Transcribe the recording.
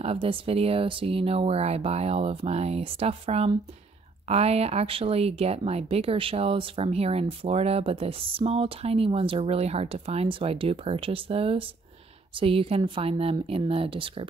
Of this video so you know where I buy all of my stuff from. I actually get my bigger shells from here in Florida, but the small tiny ones are really hard to find, so I do purchase those. So you can find them in the description.